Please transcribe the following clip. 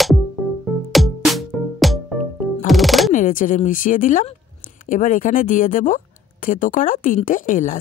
ভালো করে নেড়েচেড়ে মিশিয়ে দিলাম। এবার এখানে দিয়ে দেব থেতো করা 3টে এলাচ।